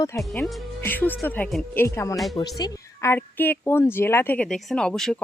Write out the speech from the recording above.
থাকেন, সুস্থ থাকেন, এই কামনাই করছি। আর কে কোন জেলা থেকে দেখছেন অবশ্যই।